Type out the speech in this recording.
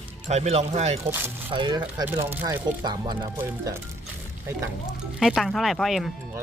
ใครไม่ร้องไห้ครบใครไม่ร้องไห้ครบ3 วันนะพ่อเอ็มจะ ให้ตังค์ ให้ตังค์เท่าไหร่พ่อเอ็ม 100